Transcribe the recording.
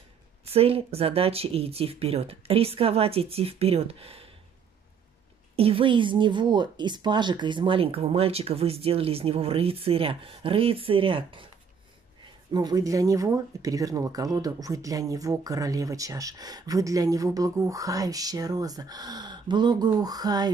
Цель, задача и идти вперед. Рисковать, идти вперед. И вы из него, из пажика, из маленького мальчика, вы сделали из него рыцаря. Рыцаря. Но вы для него, перевернула колоду, вы для него королева чаш. Вы для него благоухающая роза. Благоухающая.